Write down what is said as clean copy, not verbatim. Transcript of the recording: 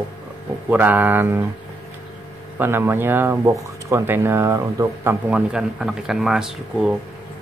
ukuran apa namanya box kontainer untuk tampungan ikan, anak ikan mas cukup.